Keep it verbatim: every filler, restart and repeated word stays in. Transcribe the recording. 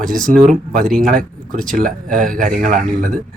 മജ്ലിസുന്നൂറും ബദരീങ്ങളെ കുറിച്ചുള്ള കാര്യങ്ങളാണുള്ളത്.